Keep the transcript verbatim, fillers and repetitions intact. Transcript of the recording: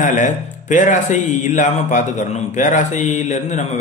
அதனால பேராசை இல்லாமல் பார்த்துக்கறணும். பேராசையிலேருந்து நம்ம.